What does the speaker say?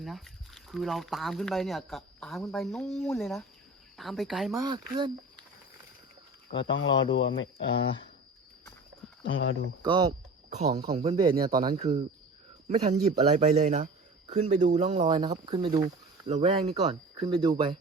นะ คือเราตามขึ้นไปเนี่ยตามขึ้นไปนู่นเลยนะ ตามไปไกลมากเพื่อน ก็ต้องรอดูอะไม่ต้องรอดู ก็ของของเพื่อนเบสเนี่ยตอนนั้นคือ ไม่ทันหยิบอะไรไปเลยนะ ขึ้นไปดูร่องรอยนะครับ ขึ้นไปดูละแวกนี้ก่อน ขึ้นไปดูไป